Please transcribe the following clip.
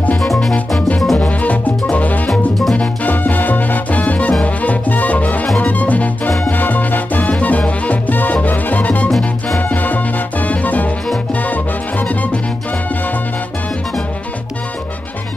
(no speech)